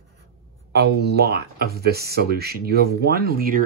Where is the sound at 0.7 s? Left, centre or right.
Right.